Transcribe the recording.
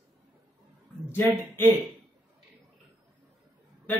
ZA, that